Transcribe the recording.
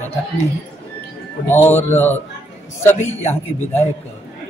बैठक में है और सभी यहाँ के विधायक।